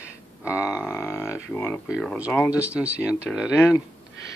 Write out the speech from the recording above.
If you want to put your horizontal distance, you enter that in.